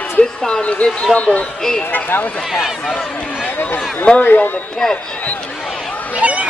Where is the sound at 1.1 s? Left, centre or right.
Left.